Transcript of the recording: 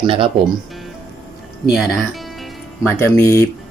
นะครับผม เนี่ยนะ มันจะมี